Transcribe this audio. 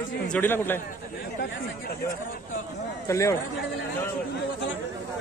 जोडीला कुठला आहे? कल्याण.